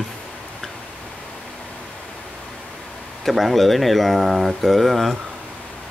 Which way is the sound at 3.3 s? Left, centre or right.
Centre.